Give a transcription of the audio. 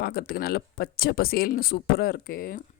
பார்க்குறதுக்கு நல்லா பச்சை பசேல்னு சூப்பராக இருக்குது.